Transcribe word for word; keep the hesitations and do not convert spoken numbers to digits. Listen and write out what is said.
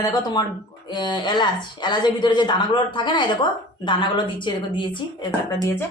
দেখো তোমার এলাচ, এলাচের ভিতরে যে দানাগুলো থাকে না, এই দেখো দানাগুলো দিচ্ছে, দেখো দিয়েছি, একটা দিয়েছে।